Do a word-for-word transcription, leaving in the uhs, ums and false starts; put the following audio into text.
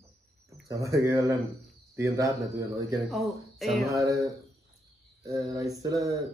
සමහර ගෙවල් නම් තියෙන රහත් නැතු වෙනවා. ඒ කියන්නේ ඔව්. සමහර රයිස් වල.